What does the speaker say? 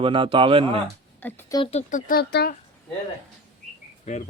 બનાવતો આવે ને. તો. ફેર.